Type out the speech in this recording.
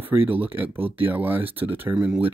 Free to look at both DIYs to determine which